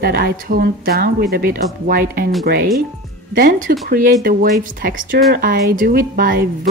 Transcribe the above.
that I toned down with a bit of white and gray. Then to create the waves texture, I do it by